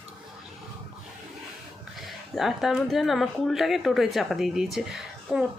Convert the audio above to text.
আর তার মধ্যে জানো আমার কুলটাকে টোটোয় চাপা দিয়ে দিয়েছে, কোমরটা।